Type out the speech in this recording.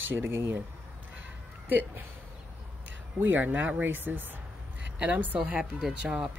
Shit again. We are not racist. And I'm so happy that y'all